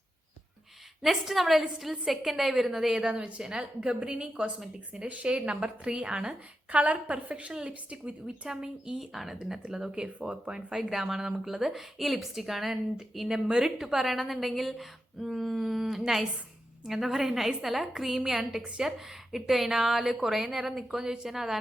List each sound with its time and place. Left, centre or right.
1.0 s a woman's voice: centre
3.0 s a woman's voice: right
3.4 s speech: centre
3.8 s a woman's voice: right
8.4 s a woman's voice: centre
9.0 s a woman's voice: centre
20.5 s speech: centre